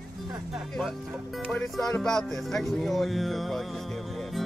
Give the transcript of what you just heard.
But it's not about this. Actually, you know what? You could probably just give me.